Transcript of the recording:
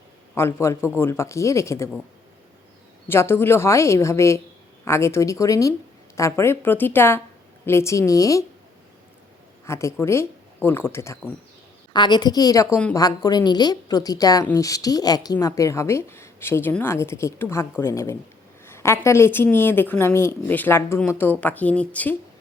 অল্প অল্প গোল পাকিয়ে রেখে দেব। যতগুলো হয় এইভাবে আগে তৈরি করে নিন, তারপরে প্রতিটা লেচি নিয়ে হাতে করে গোল করতে থাকুন। আগে থেকে এরকম ভাগ করে নিলে প্রতিটা মিষ্টি একই মাপের হবে, সেই জন্য আগে থেকে একটু ভাগ করে নেবেন। একটা লেচি নিয়ে দেখুন আমি বেশ লাড্ডুর মতো পাকিয়ে নিচ্ছি।